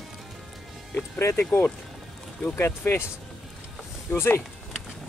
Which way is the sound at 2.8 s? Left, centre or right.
Left.